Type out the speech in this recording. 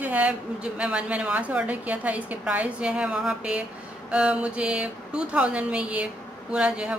जो है जो मैंने वहाँ से ऑर्डर किया था, इसके प्राइस जो है वहाँ पे मुझे 2000 में ये पूरा जो है।